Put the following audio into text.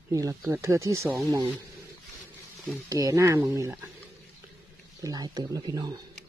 นี่ละเกิดเทือที่สองหมอง แก่หน้าหมองนี่ละ เป็นหลายเติบแล้วพี่น้อง